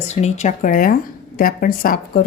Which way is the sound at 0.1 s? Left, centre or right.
Left.